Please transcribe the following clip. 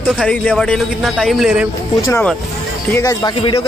तो खरीद लिया, बट ये लोग इतना टाइम ले रहे हैं, पूछना मत। ठीक है गाइस, बाकी वीडियो।